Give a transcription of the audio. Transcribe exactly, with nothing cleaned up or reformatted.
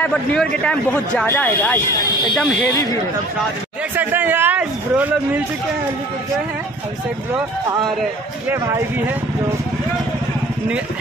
But new year के time बहुत ज़्यादा है गाइस, एकदम हेवी भीड़ है। देख सकते हैं गाइस ब्रो लोग मिल चुके हैं, हल्दीपुर के हैं अभिषेक ब्रो, और ये भाई भी है जो।